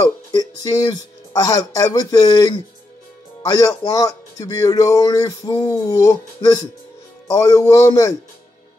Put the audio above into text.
It seems I have everything. I don't want to be a lonely fool. Listen, all the women.